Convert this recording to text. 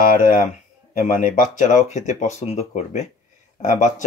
আর মানে বাচ্চারাও খেতে পছন্দ করবে। বাচ্চা।